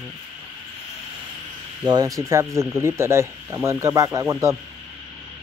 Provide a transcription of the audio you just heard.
Rồi em xin phép dừng clip tại đây. Cảm ơn các bác đã quan tâm.